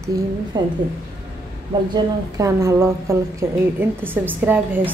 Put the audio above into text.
Tihiin, ma fahanteen? Bal channelkan ha loo kala kiciyo inta subscribe.